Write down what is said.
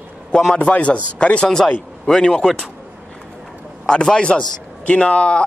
Kwa maadvisors, Karisa Nzai, wewe ni wa kwetu. Advisors kina.